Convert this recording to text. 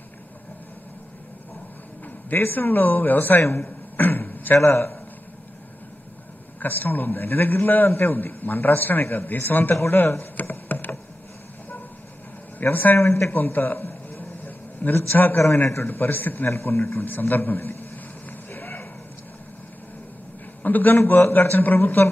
దేశంలో వ్యవసాయం చాలా కష్టంలో ఉంది, అన్ని దగ్గరలో అంతే ఉంది, మన రాష్ట్రమే కాదు దేశమంతా కూడా వ్యవసాయం అంటే కొంత నిరుత్సాహకరమైనటువంటి పరిస్థితి నెలకొన్నటువంటి సందర్భం ఇది. అందుకను గడిచిన ప్రభుత్వాలు.